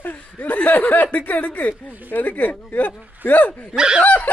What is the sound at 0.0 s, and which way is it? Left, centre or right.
A man's voice, left.